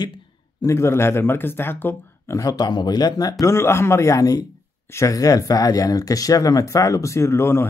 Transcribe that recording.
نقدر لهذا المركز التحكم نحطه على موبايلاتنا. لونه الأحمر يعني شغال فعال، يعني الكشاف لما تفعله بصير لونه.